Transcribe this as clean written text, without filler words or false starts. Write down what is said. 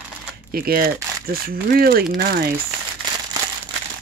You get this really nice